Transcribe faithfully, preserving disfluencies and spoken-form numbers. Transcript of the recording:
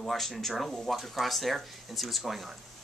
Washington Journal. We'll walk across there and see what's going on.